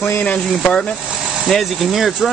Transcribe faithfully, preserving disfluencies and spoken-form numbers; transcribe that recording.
Clean engine compartment. And as you can hear, it's running.